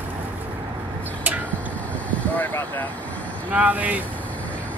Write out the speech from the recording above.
Sorry about that. Nah, they.